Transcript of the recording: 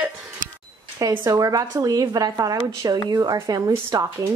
Okay, so we're about to leave, but I thought I would show you our family stocking.